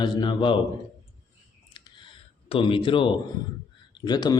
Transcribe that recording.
અનાજના ભાવ. તો મિત્રો, જો તમે